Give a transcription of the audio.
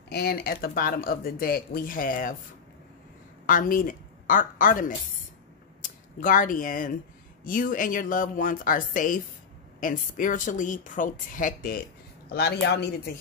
And at the bottom of the deck, we have Artemis, Guardian. You and your loved ones are safe and spiritually protected. A lot of y'all needed to